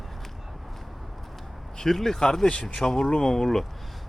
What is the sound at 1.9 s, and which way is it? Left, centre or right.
Speech, centre.